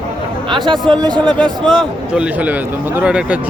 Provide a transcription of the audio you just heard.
আশা 40 হলে বেচবো। 40 হলে বেচবেন। বন্ধুরা, এটা একটা।